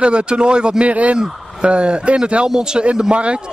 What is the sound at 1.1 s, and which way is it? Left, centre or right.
Speech, right.